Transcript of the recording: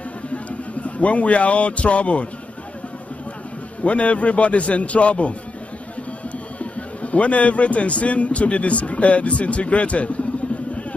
When we are all troubled, when everybody's in trouble, when everything seems to be disintegrated.